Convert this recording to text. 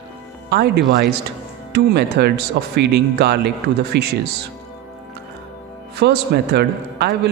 I devised two methods of feeding garlic to the fishes. First method, I will